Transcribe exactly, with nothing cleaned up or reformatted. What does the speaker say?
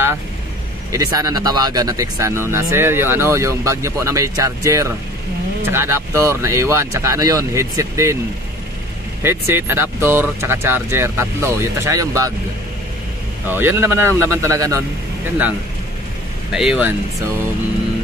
Hindi sana natawagan na text ano na sir, yung ano, yung bag niyo po na may charger, tsaka adapter na iwan, tsaka ano yon, headset din. Headset, adapter, tsaka charger, tatlo. Yun siya yung bag. Oh, yun na naman ang laman talaga nun. Yan lang. Naiwan. So, mm,